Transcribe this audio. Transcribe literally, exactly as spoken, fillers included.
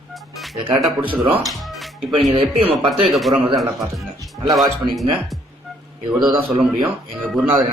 இதை கரெக்டாக பிடிச்சிக்கிறோம். இப்போ நீங்கள் இதை எப்படி நம்ம பற்ற வைக்க போகிறோங்கிறத நல்லா பார்த்துக்குங்க. நல்லா வாட்ச் பண்ணிக்கோங்க. இது உதவ தான் சொல்ல முடியும். எங்கள் குருநாதர்.